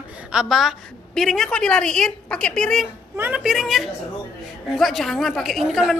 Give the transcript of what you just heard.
Abah, piringnya kok dilariin? Pakai piring. Mana piringnya? Enggak, jangan pakai ini kan.